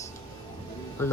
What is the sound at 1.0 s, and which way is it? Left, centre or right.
Speech, centre.